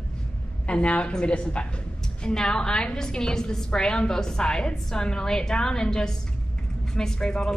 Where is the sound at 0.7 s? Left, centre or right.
Left.